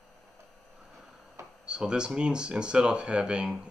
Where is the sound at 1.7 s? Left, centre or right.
Centre.